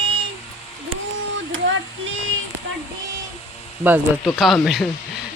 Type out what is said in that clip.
દૂધ, રોટલી, કઢી. બસ બસ, તું ખાવા માંડ.